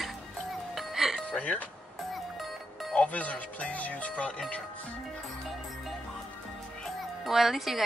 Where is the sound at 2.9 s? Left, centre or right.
Left.